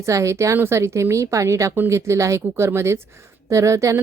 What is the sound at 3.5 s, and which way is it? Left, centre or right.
Speech, right.